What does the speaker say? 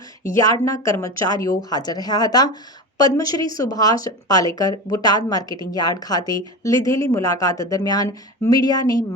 યાર્ડના કર્મચારીઓ હાજર રહ્યા હતા. પદ્મશ્રી સુભાષ પાલેકર બોટાદ માર્કેટિંગ યાર્ડ ખાતે લીધેલી મુલાકાત દરમિયાન મીડિયાને.